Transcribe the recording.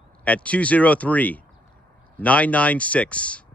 at 203-996.